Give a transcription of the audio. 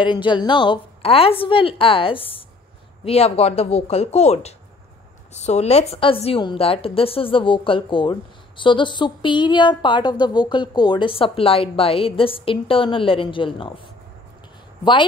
Laryngeal nerve, as well as we have got the vocal cord. So let's assume that this is the vocal cord. So the superior part of the vocal cord is supplied by this internal laryngeal nerve. While